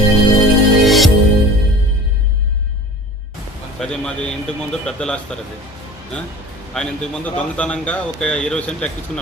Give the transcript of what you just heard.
అది మాది ఇంతకుముందు పెద్దలు వేస్తారు అది. ఆయన ఇంతకుముందు దొంగతనంగా ఒక 20 సెంట్లు ఎక్కించుకున్నాడు.